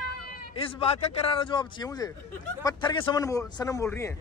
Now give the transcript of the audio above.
इस बात का करारा जवाब चाहिए मुझे। पत्थर के सनम बोल रही हैं।